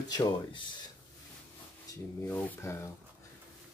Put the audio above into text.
Choice. Jimmy Opal.